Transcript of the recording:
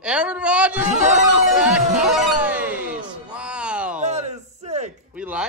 Aaron Rodgers, purple cracked ice. Wow. That is sick. We like.